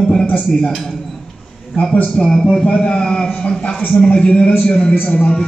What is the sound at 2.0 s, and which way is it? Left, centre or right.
Speech, left.